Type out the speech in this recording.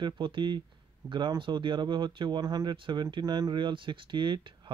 প্রতি গ্রাম সৌদি আরবে হচ্ছে 179 রিয়াল 68।